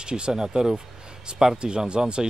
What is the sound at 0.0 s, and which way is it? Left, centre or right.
Speech, right.